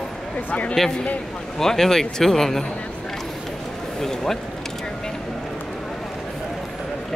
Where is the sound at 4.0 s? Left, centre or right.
Centre.